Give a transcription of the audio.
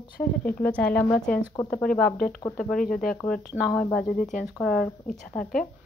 হচ্ছে। এগুলো চাইলে আমরা চেঞ্জ করতে পারি বা আপডেট করতে পারি যদি অ্যাকুরেট না হয় বা যদি চেঞ্জ করার ইচ্ছা থাকে।